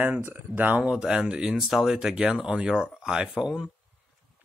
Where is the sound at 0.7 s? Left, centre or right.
Centre.